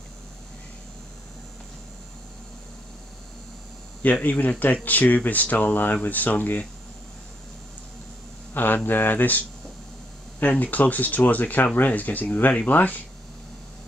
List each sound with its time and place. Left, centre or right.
4.0 s speech: left
8.5 s speech: left
10.4 s speech: left